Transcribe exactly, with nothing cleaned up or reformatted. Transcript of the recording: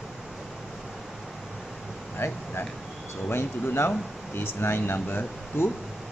Alright, done. So what you need to do now is line number two.